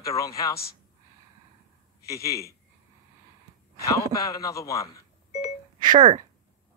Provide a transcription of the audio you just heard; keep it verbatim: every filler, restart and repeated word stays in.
The wrong house. Hee hee. How about another one? Sure.